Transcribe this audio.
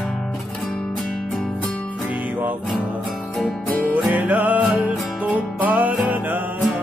Río abajo por el alto Paraná.